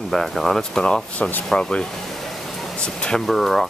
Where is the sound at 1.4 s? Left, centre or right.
Centre.